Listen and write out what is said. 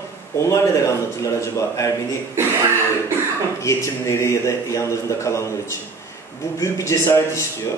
Onlar neler anlatırlar acaba Ermeni yetimleri ya da yanlarında kalanlar için? Bu büyük bir cesaret istiyor.